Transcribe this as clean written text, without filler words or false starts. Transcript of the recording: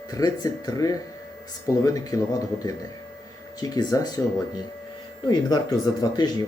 33,5 кВт години. Тільки за сьогодні. Ну, інвертор за 2 тижні.